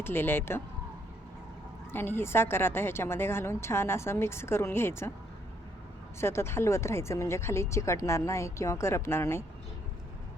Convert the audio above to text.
घेतलेल्या आहेत आणि ही साखर आता ह्याच्यामध्ये घालून छान असं मिक्स करून घ्यायचं. सतत हलवत राहायचं, म्हणजे खाली चिकटणार नाही किंवा करपणार नाही.